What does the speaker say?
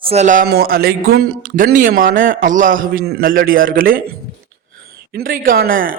அஸ்ஸலாமு அலைக்கும். கண்ணியமான அல்லாஹுவின் நல்லடியார்களே, இன்றைக்கான